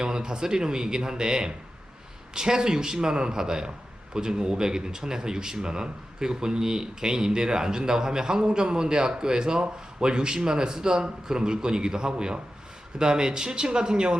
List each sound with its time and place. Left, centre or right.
0.0 s a man's voice: centre